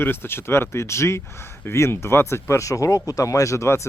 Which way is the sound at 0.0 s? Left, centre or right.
Left.